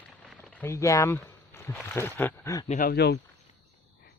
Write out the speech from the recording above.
พยายาม นี่ครับผู้ชม